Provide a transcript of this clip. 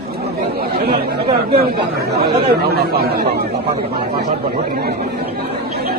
அவங்க அப்பா.